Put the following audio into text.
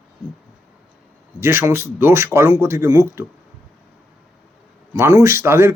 যে সমস্ত দোষ কলঙ্ক থেকে মুক্ত মানুষ, তাদের।